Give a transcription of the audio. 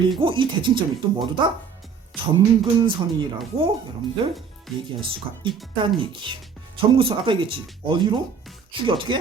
그리고 이 대칭점이 또 뭐도다? 점근선이라고 여러분들 얘기할 수가 있다는 얘기예요. 점근선 아까 얘기했지. 어디로? 축이 어떻게?